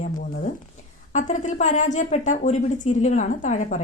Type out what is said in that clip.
പോകുന്നത്. അത്തരത്തിൽ പരാജയപ്പെട്ട ഒരുപിടി സീരിയലുകളാണ് താഴെ പറയുന്നത്.